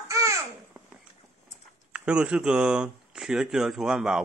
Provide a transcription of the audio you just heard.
这个是个茄子的图案吧。